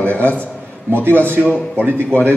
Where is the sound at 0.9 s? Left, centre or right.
Right.